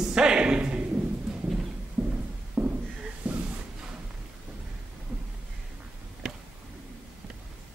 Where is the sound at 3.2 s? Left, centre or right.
Right.